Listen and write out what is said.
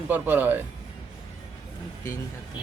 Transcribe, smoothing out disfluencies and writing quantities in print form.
পর পর হয়? 3-4 দিন।